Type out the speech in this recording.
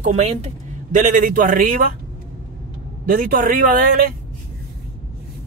Comente, dele dedito arriba. Dedito arriba, dele.